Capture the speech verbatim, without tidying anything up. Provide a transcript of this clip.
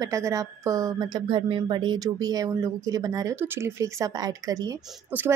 But अगर आप मतलब घर में बड़े जो भी है उन लोगों के लिए बना रहे हो तो चिली फ्लेक्स आप ऐड करिए। उसके बाद।